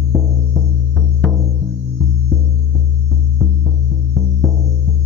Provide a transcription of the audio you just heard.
(no speech)